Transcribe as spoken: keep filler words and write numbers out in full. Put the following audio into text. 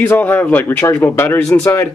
These all have like rechargeable batteries inside.